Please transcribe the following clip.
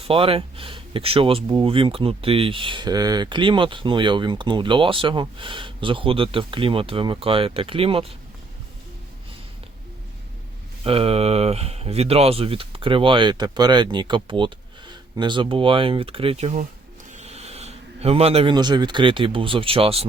Фари. Якщо у вас був увімкнутий клімат, ну, я увімкнув для вас його. Заходите в клімат, вимикаєте клімат. Відразу відкриваєте передній капот. Не забуваємо відкрити його. У мене він уже відкритий був завчасно.